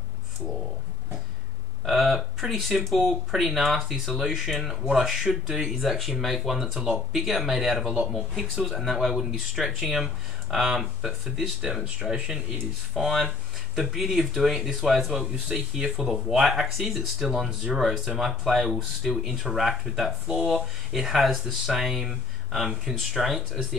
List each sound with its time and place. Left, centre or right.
1.9 s speech: centre
7.8 s speech: right
8.6 s speech: centre
11.8 s speech: centre